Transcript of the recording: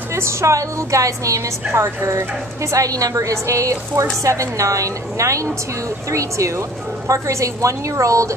This shy little guy's name is Parker. His ID number is A4799232. Parker is a 1-year-old